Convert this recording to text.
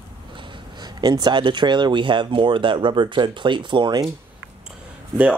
Inside the trailer, we have more of that rubber tread plate flooring. There